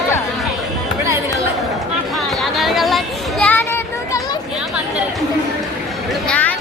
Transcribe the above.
ഞാനാണ് കള്ളൻ, ഞാനായിരുന്നു കള്ളൻ. ഞാൻ മന്ത്രി. ഞാൻ.